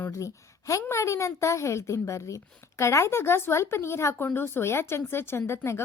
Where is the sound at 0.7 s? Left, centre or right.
Left.